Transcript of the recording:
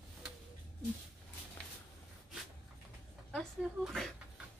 Asa.